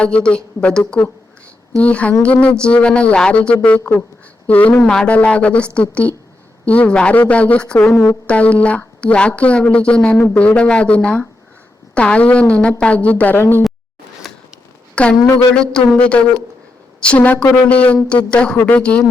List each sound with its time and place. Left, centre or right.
0.0 s a woman's voice: centre
4.7 s a woman's voice: centre
7.8 s a woman's voice: left
8.3 s a woman's voice: centre
15.0 s a woman's voice: centre